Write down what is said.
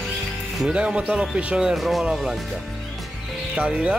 Mira cómo están los pichones de rojo a la blanca. Calidad.